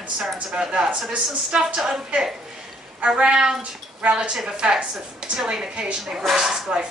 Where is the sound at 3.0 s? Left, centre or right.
Right.